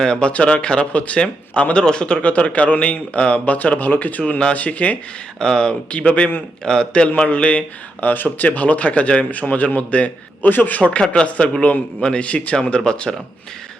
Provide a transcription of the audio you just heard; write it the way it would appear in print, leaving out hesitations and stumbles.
বাচ্চারা খারাপ হচ্ছে। আমাদের অসতর্কতার কারণেই বাচ্চারা ভালো কিছু না শিখে কিভাবে তেল মারলে সবচেয়ে ভালো থাকা যায় সমাজের মধ্যে, ওইসব শর্টকাট রাস্তাগুলো মানে শিখছে আমাদের বাচ্চারা।